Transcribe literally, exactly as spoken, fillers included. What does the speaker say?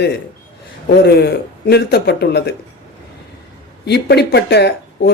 ஒரு நிறுத்தப்பட்டுள்ளது. இப்படிப்பட்ட ஒரு.